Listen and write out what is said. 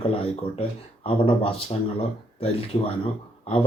ആയിക്കോട്ടെ, അവരുടെ വസ്ത്രങ്ങളോ ധരിക്കുവാനോ.